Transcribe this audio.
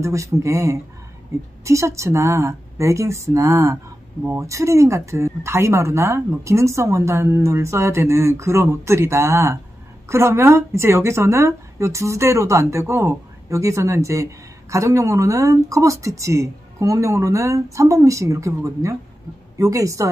만들고 싶은 게 티셔츠나 레깅스나 뭐 추리닝 같은 다이마루나 뭐 기능성 원단을 써야 되는 그런 옷들이다. 그러면 이제 여기서는 요 두 대로도 안 되고, 여기서는 이제 가정용으로는 커버 스티치, 공업용으로는 3번 미싱 이렇게 보거든요. 요게 있어야.